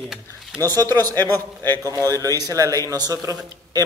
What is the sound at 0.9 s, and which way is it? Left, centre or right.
A man's voice, right.